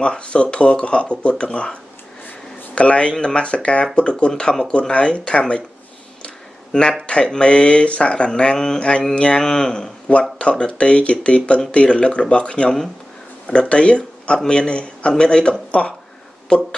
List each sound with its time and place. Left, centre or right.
0.0 s speech: left
9.4 s speech: centre